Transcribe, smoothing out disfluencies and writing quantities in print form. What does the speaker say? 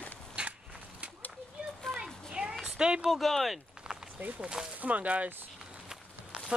What did you find, Derek? Staple gun! Staple gun. Come on, guys.